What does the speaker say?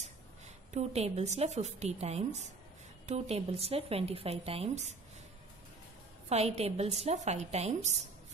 2 டேபிள்ஸில் 50 times, 2 டேபிள்ஸில் 25 times, 5 டேபிள்ஸில் 5 times.